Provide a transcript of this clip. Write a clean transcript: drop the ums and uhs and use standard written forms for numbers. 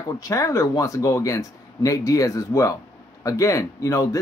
Chandler wants to go against Nate Diaz as well. Again, you know,